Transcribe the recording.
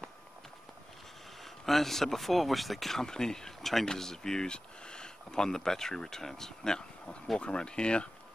As I said before, I wish the company changes its views upon the battery returns. Now, I'll walk around here.